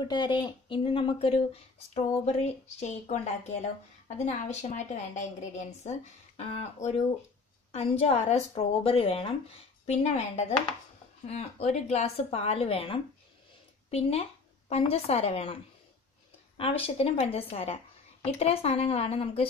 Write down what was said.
കൂട്ടുകാരെ, ഇന്ന് നമുക്കൊരു സ്ട്രോബെറി ഷേക്ക് ഉണ്ടാക്കിയാലോ. അതിനാവശ്യമായിട്ട് വേണ്ട ഇൻഗ്രീഡിയൻസ് ഒരു 5-6 സ്ട്രോബെറി വേണം. പിന്നെ വേണ്ടത് ഒരു ഗ്ലാസ് പാല് വേണം. പിന്നെ പഞ്ചസാര വേണം, ആവശ്യത്തിന് പഞ്ചസാര. ഇത്രയും സാധനങ്ങളാണ് നമുക്ക്.